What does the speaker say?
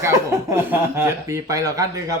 ครับผม 7 ปีไปแล้วกันด้วยครับ